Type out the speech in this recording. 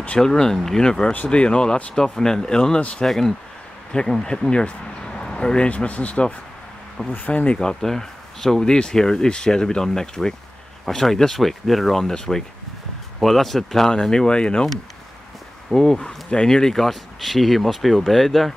Children and university and all that stuff, and then illness hitting your arrangements and stuff. But we finally got there. So these sheds will be done next week. Or sorry, this week, later on this week. Well, that's the plan anyway, you know. Oh, I nearly got She Who Must Be Obeyed there.